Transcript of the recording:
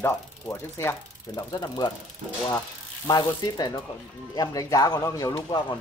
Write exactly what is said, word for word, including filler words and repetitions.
Động của chiếc xe chuyển động rất là mượt. Bộ uh, Microchip này nó còn, em đánh giá của nó nhiều lúc còn.